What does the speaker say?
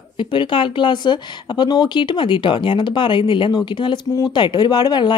ഇപ്പോൾ ഒരു കാൽ ഗ്ലാസ്, അപ്പോൾ നോക്കിയിട്ട് മതി കേട്ടോ, ഞാനത് പറയുന്നില്ല. നോക്കിയിട്ട് നല്ല സ്മൂത്തായിട്ട്, ഒരുപാട് വെള്ളം.